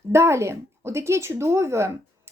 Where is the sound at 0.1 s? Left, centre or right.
Right.